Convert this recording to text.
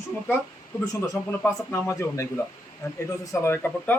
চমৎকার, খুবই সুন্দর, সম্পূর্ণ 5 হাত নামাজি ওড়না এগুলো। And এটা হচ্ছে সালোয়ারের কাপড়টা।